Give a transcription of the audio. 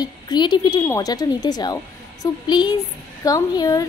ক্রিয়েটিভিটির মজাটা নিতে চাও, so please come here.